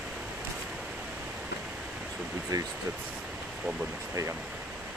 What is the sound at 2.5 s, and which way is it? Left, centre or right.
Speech, right.